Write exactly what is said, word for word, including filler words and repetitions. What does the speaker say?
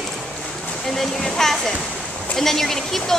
And then you're gonna pass it. And then you're gonna keep going.